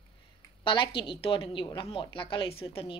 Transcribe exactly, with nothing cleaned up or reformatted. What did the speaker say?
ตอนแรกกินอีกตัวหนึ่งอยู่แล้วหมด แล้วก็เลยซื้อตัวนี้